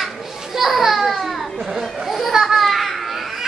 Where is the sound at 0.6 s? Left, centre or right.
Centre.